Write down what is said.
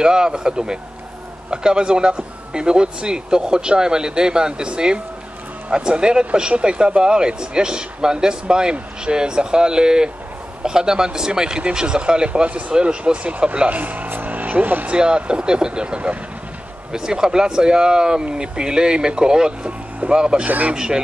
וכדומה. הקו הזה הונח במהירות שיא, תוך חודשיים על ידי מהנדסים. הצנרת פשוט הייתה בארץ. יש מהנדס מים שזכה אחד המהנדסים היחידים שזכה לפרס ישראל הוא שמו שמחה בלאס, שהוא ממציא הטפטפת דרך אגב. ושמחה בלאס היה מפעילי מקורות כבר בשנים של